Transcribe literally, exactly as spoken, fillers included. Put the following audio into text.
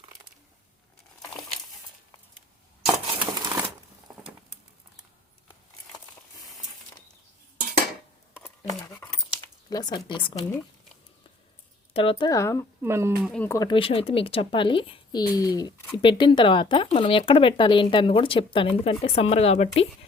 ఇలా సర్దేసుకోండి. తర్వాత మనం ఇంకొకటి విషయం అయితే మీకు చెప్పాలి. ఈ పెట్టిన తర్వాత మనం ఎక్కడ పెట్టాలి ఏంటని కూడా చెప్తాను, ఎందుకంటే సమ్మర్ కాబట్టి.